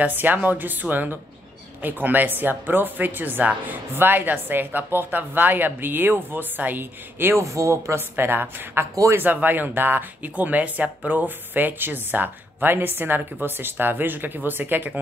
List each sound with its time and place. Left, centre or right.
0.0 s speech: right
7.4 s a woman's voice: right